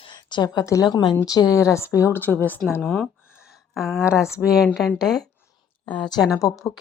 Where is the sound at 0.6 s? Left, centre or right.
Left.